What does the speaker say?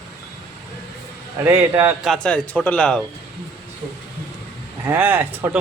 আরে এটা কাঁচা ছোট লাউ। হ্যাঁ, ছোট।